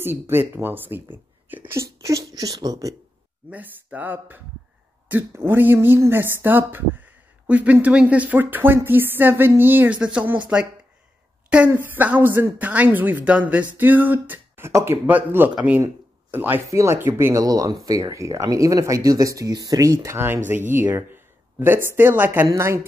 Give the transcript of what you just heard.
Bit while sleeping. Just a little bit. Messed up? Dude, what do you mean messed up? We've been doing this for 27 years. That's almost like 10,000 times we've done this, dude. Okay, but look, I mean, I feel like you're being a little unfair here. I mean, even if I do this to you 3 times a year, that's still like a